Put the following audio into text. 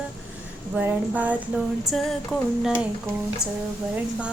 वरण भात लोणचं कोण नाही कोणचं, वरण भात.